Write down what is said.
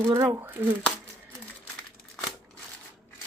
Rău.